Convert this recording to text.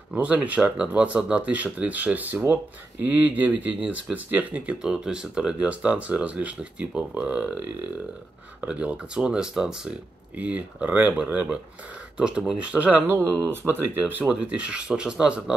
Ну, замечательно, 21 036 всего и 9 единиц спецтехники, то есть это радиостанции различных типов, радиолокационные станции и рэбы. То, что мы уничтожаем, ну, смотрите, всего 2616,